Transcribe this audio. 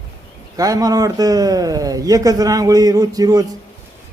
काय मला वाटतं एकच रांगोळी रोजची रोज.